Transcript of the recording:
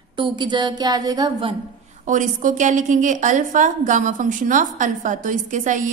2 की जगह क्या आ जाएगा 1, और इसको क्या लिखेंगे alpha, gamma function of alpha, तो इसके साथ।